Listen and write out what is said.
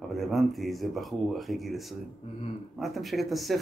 אבל הבנתי, זה בחור אחרי גיל 20. מה אתה משגע את השכל?